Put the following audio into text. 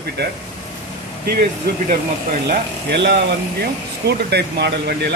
Jupiter, TVS Jupiter மட்டும் இல்லை, எல்லா வண்டியும் scooter type model வண்டியெல்லாம்.